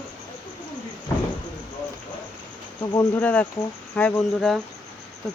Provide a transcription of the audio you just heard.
তো বন্ধুরা দেখো, হাই বন্ধুরা। তো।